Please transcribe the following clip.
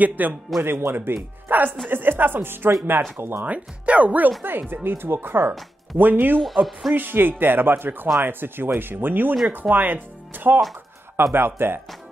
Get them where they want to be. It's not some straight magical line. There are real things that need to occur. When you appreciate that about your client's situation, when you and your clients talk about that,